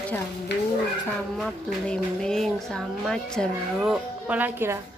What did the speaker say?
Jambu sama belimbing sama jeruk. Apalagi lah?